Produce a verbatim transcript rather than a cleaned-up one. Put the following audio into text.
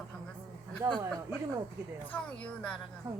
반갑습니다. 반가워요. 이름은 어떻게 돼요? 성유나라가. 성.